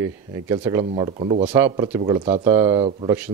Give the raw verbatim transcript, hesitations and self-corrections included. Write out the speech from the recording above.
ಕೆಲಸಗಳನ್ನು ಮಾಡಿಕೊಂಡು ಹೊಸ ಪ್ರತಿಭೆಗಳು ತಾತ ಪ್ರೊಡಕ್ಷನ್.